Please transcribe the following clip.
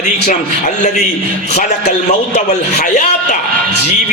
പരീക്ഷണം. അല്ലദീ ഖലഖൽ മൗത വൽ ഹയാത,